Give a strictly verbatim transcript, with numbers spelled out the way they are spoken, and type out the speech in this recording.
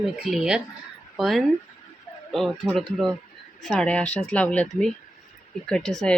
मी clear, पण थोडं थोडं साड्या अशाच लावल्यात मी इकडच्या साईड.